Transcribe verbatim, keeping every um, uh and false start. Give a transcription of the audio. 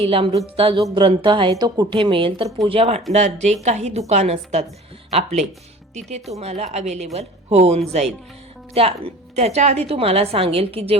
लीलामृतचा जो ग्रंथ आहे तो कुठे मिळेल? तर पूजा भांडार जे काही दुकान असतात आपले, तिथे तुम्हाला अवेलेबल होऊन जाईल. त्या त्याच्या आधी तुम्हाला सांगेल की जे.